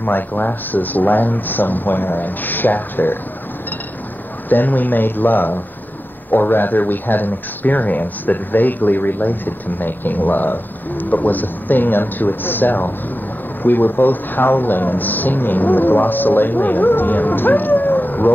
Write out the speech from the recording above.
My glasses land somewhere and shatter. Then we made love, or rather we had an experience that vaguely related to making love, but was a thing unto itself. We were both howling and singing in the glossolalia of DMT.